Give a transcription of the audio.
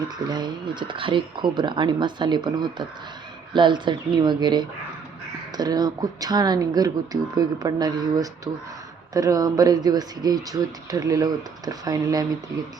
घेतलेले आहे. याच्यात खारीक, खोबरं आणि मसाले पण होतात, लाल चटणी वगैरे. तर खूप छान आणि घरगुती उपयोगी पडणारी ही वस्तू. तर बरेच दिवस ही घ्यायची होती, ठरलेलं होतं, तर फायनली आम्ही ती घेतली.